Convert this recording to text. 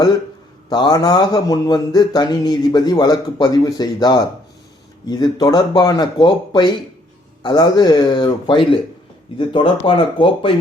தானாக முன்வந்து தனி நீதிபதி வழக்கு பதிவு செய்தார். இது தொடர்பான கோப்பை, அதாவது ஃபைலு, இது தொடர்பான கோப்பை.